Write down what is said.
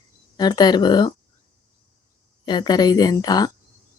ನೋಡ್ತಾ ಇರ್ಬೋದು ಯಾವ ಥರ ಇದೆ ಅಂತ.